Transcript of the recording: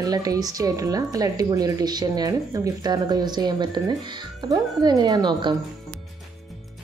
നല്ല ടേസ്റ്റി ആയിട്ടുള്ള നല്ല അടിപൊളി ഒരു ഡിഷ് തന്നെയാണ്, നമുക്ക് ഇഫ്താറിനൊക്കെ യൂസ് ചെയ്യാൻ പറ്റുന്നത്. അപ്പോൾ അതെങ്ങനെയാണെന്ന് നോക്കാം.